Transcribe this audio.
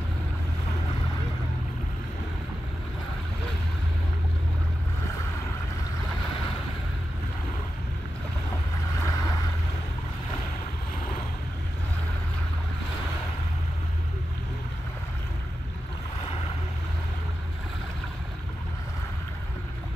(no speech)